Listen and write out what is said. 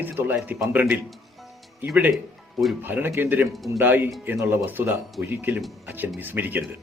1912 ഇവിടെ ഒരു ഭരണകേന്ദ്രം ഉണ്ടായി എന്നുള്ള വസ്തുത ഒരിക്കലും അച്ഛൻ വിസ്മരിക്കരുത്.